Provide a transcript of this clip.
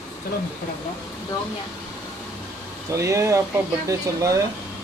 चलो फटाफट। दो गया। चलिए आपका बर्थडे चल रहा है।